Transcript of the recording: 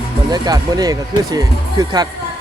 บรรยากาศมื้อนี้ก็คือสิคึกคัก